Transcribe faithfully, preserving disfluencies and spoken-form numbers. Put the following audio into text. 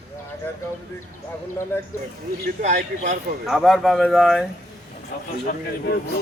আবার বামে যায়।